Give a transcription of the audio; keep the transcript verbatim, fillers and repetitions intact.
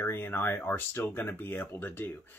And I are still gonna be able to do.